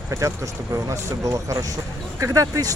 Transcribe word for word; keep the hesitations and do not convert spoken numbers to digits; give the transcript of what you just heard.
Хотят то, чтобы у нас все было хорошо. Когда ты.